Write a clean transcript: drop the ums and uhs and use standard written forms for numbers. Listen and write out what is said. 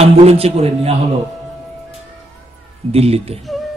অ্যাম্বুলেন্সে করে নেওয়া হলো দিল্লিতে।